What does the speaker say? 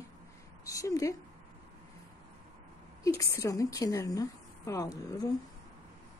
Şimdi ilk sıranın kenarına bağlıyorum.